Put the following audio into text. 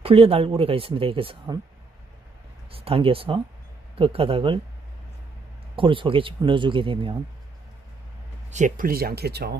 풀려날 우려가 있습니다. 이것은 당겨서 끝가닥을 고리 속에 집어넣어 주게 되면 이제 풀리지 않겠죠.